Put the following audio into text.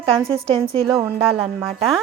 కన్సిస్టెన్సీలో ఉండాలన్నమాట.